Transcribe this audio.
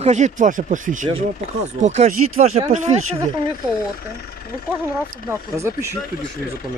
Покажіть ваше посвідчення. Я ж вам показував. Покажіть ваше Я не маю це посвідчення. запам'ятовувати. Ви кожен раз однаково. Та запишіть тоді, що не запам'ятали.